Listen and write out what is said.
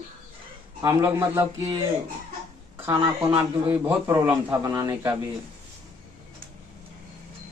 हम लोग मतलब कि खाना खुना भी बहुत प्रॉब्लम था बनाने का भी।